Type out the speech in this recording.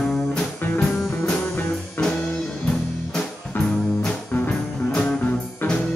(no speech)